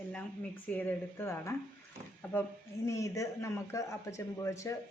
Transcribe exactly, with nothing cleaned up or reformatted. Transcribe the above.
എല്ലാം മിക്സ് ചെയ്തെടുത്തതാണ്. അപ്പം ഇനി ഇത് നമുക്ക് അപ്പച്ചെമ്പ് വെച്ച്.